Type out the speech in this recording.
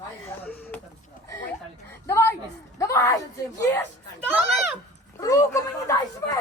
Давай! Давай! Їж! Руку мені дай швидше!